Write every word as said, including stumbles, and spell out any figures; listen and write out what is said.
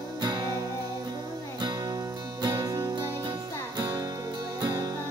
Boné, boné, três de saco, ela.